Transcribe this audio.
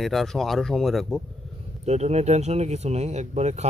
এটা আরও সময় রাখবো। তো এটা নিয়ে টেনশনে কিছু নেই, একবারে।